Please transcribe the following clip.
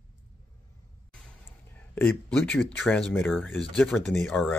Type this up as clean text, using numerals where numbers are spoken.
A Bluetooth transmitter is different than the RF.